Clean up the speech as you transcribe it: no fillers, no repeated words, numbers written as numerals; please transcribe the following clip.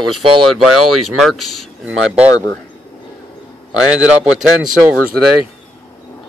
It was followed by all these mercs and my barber. I ended up with 10 silvers today.